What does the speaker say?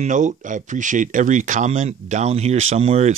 Note, I appreciate every comment down here somewhere. It